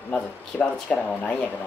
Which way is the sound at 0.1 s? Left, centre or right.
Left.